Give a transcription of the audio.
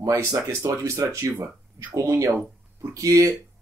Mas na questão administrativa, de comunhão. Porque